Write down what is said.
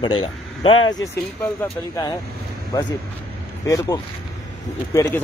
बढ़ेगा। बस ये सिंपल सा तरीका है। बस ये पेड़ के।